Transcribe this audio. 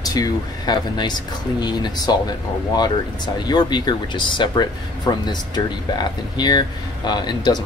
To have a nice clean solvent or water inside of your beaker, which is separate from this dirty bath in here, and doesn't